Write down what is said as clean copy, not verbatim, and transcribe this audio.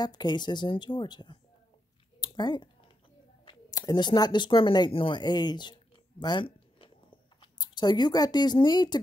Cases in Georgia, right? And it's not discriminating on age, right? So you got these need to